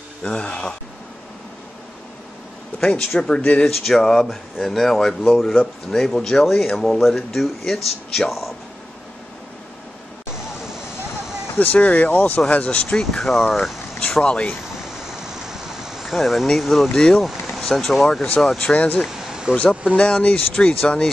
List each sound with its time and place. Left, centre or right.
0.2 s speech: centre
2.8 s speech: centre
3.3 s speech: left
3.6 s speech: centre
11.6 s speech: left
12.1 s speech: left
12.4 s speech: left
12.9 s speech: centre
13.9 s speech: centre
15.2 s a sound: centre
16.9 s speech: centre
18.8 s speech: left
19.0 s a sound: centre
20.0 s speech: left